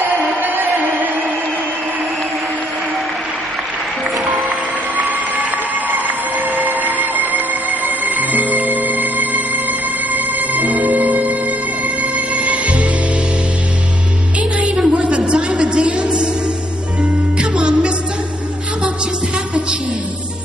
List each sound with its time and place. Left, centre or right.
0.1 s music: centre
4.3 s music: centre
5.0 s a sound: centre
6.8 s music: right
14.9 s a sound: right
17.0 s music: centre